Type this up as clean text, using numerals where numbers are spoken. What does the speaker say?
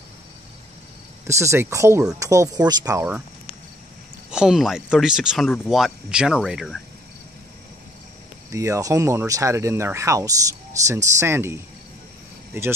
This is a Kohler 12 horsepower Homelite 3600 watt generator. The homeowners had it in their house since Sandy. They just